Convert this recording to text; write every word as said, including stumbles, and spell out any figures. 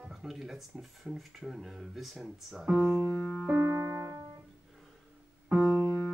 Mach nur die letzten fünf Töne, wissend sei.